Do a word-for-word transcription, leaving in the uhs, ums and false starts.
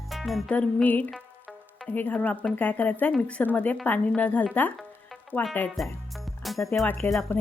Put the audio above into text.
नंतर मीठ हे घालून आपण काय करायचं आहे, मिक्सरमध्ये पाणी न घालता वाटायचं आहे. आता ते वाटलेलं आपण.